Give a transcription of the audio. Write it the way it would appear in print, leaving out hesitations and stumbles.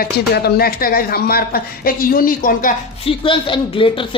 चीज दिखाता हूँ। नेक्स्ट है गाइस हमारे पास एक यूनिकॉर्न का sequence and glitter से।